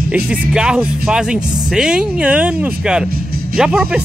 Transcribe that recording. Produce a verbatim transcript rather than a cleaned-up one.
Esses carros fazem cem anos, cara. Já parou pra pensar?